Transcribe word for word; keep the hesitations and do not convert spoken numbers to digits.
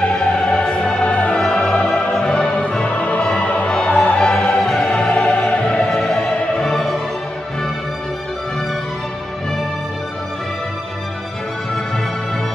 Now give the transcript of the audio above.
(no speech)